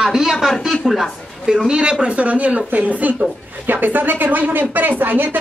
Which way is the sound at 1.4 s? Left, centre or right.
Centre.